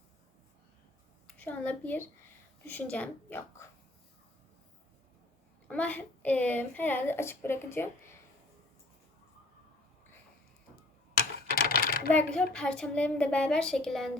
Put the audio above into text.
Şu anda bir düşüncem yok. Ama herhalde açık bırakacağım. Ve arkadaşlar perçemlerimi de beraber şekillendireceğim.